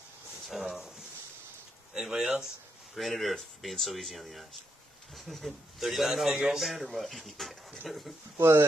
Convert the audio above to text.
Anybody else? Granite Earth for being so easy on the eyes. 39 Fingers. Band or what? Well,